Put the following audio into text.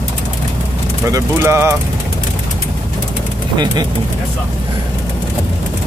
Brother Bula. Yes, sir.